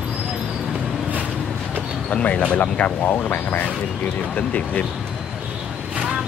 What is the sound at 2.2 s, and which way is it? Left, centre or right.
Speech, left.